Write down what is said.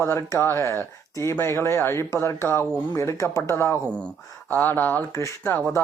தீமைகளை அழிப்பதற்காகவும் எடுக்கப்பட்டதாகும். ஆனால் கிருஷ்ண.